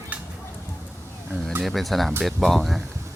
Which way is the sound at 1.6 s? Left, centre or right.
Centre.